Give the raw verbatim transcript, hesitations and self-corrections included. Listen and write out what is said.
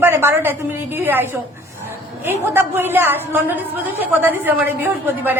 বারোটায় তুমি রেডি হয়ে আইসো। এই কথা বইলা লন্ডন স্পোর্টসে সে কথা দিছে আমার এই বৃহস্পতিবারে।